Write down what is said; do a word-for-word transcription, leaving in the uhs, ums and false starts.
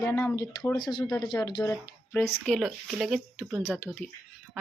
ना, म्हणजे थोडंसंसुद्धा त्याच्यावर जोरात प्रेस केलं की लगेच तुटून जात होती.